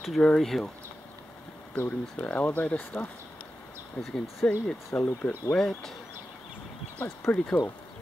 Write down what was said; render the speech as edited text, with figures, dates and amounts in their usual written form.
To Drury Hill. Buildings for elevator stuff. As you can see, it's a little bit wet, but it's pretty cool.